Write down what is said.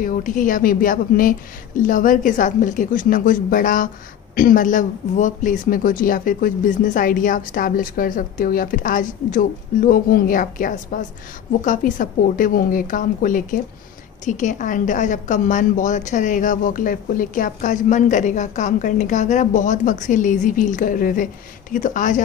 हो, ठीक है। या मे बी आप अपने लवर के साथ मिलके कुछ ना कुछ बड़ा मतलब वर्क प्लेस में कुछ या फिर कुछ बिजनेस आइडिया आप स्टैब्लिश कर सकते हो, या फिर आज जो लोग होंगे आपके आसपास वो काफ़ी सपोर्टिव होंगे काम को लेके, ठीक है। एंड आज आपका मन बहुत अच्छा रहेगा वर्क लाइफ को लेके, आपका आज मन करेगा काम करने का। अगर आप बहुत वक्त से लेज़ी फील कर रहे थे, ठीक है, तो आज।